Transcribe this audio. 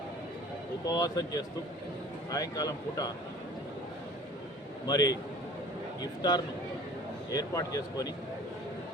ఉపవాసం చేస్తూ సాయంకాలం పూట మరి ఇఫ్తార్ను ఏర్పాటు చేసుకొని.